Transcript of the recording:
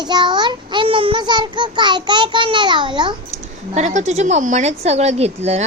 त्याच्यावर आणि मम्मा सारखं काय काय का नाही लावलं? कारण का तुझ्या मम्मानेच सगळं घेतलं ना.